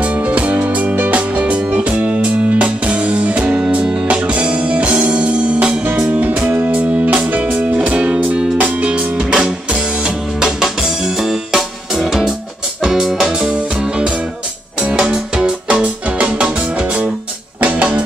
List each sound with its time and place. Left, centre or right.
0.0 s music: right